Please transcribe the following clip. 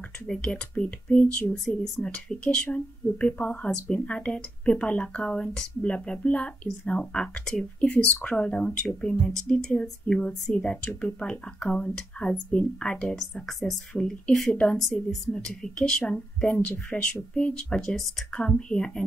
To the Get Paid page, you'll see this notification: your PayPal has been added, PayPal account blah blah blah is now active. If you scroll down to your payment details, you will see that your PayPal account has been added successfully. If you don't see this notification, then refresh your page or just come here and